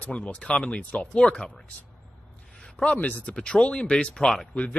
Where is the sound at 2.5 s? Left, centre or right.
Centre.